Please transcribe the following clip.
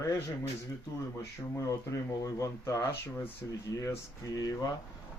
Ми звітуємо, що ми отримали вантаж від Сергія з Києва.